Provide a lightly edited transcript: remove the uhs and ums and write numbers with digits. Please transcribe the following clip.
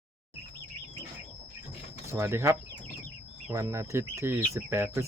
สวัสดีครับ วันอาทิตย์ที่ 18 พฤ